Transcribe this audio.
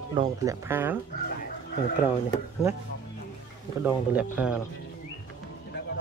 ដងទម្លាក់ផាលខាងក្រោយនេះណា ក៏ដងទម្លាក់ផាល។